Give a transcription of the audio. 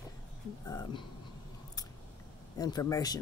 Information.